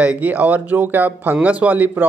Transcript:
और जो क्या फंगस वाली।